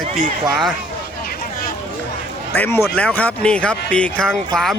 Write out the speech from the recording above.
ปีกขวา เต็มหมดแล้วครับนี่ครับ ปีกทางขวา